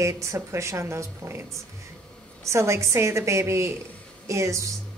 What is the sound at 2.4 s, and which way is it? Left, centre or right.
A woman's voice, right.